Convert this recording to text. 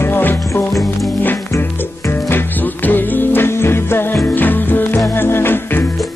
Heart for me. So take me back to the land.